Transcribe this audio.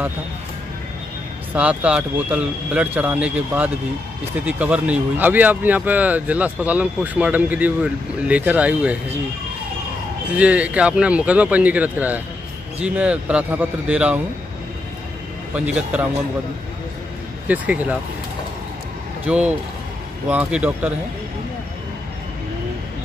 था। 7-8 बोतल ब्लड चढ़ाने के बाद भी स्थिति कवर नहीं हुई। अभी आप यहाँ पर जिला अस्पताल में पोस्टमार्टम के लिए लेकर आए हुए हैं। जी। ये क्या आपने मुकदमा पंजीकृत कराया है? जी, मैं प्रार्थना पत्र दे रहा हूँ, पंजीकृत कराऊंगा मुकदमा। किसके खिलाफ? जो वहाँ के डॉक्टर हैं।